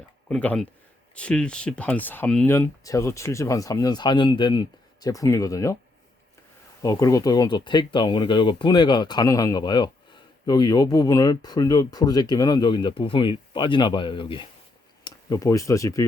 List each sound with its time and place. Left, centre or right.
0.3 s speech: centre
6.8 s speech: centre